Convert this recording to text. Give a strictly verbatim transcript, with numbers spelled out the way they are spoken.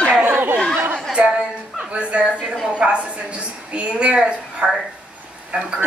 And Devin was there through the whole process, and just being there as part of a group.